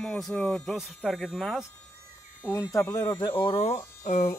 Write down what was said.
Tenemos dos targets más, un tablero de oro.